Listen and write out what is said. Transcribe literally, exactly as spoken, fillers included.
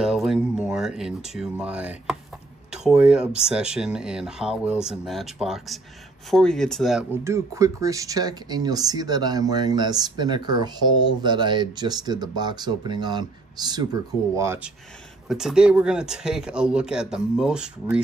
Delving more into my toy obsession in Hot Wheels and Matchbox. Before we get to that, we'll do a quick wrist check, and you'll see that I'm wearing that Spinnaker hull that I had just did the box opening on. Super cool watch. But today we're gonna take a look at the most recent